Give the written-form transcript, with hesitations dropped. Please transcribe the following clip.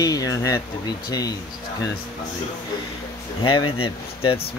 Don't have to be changed constantly. Having the stuff.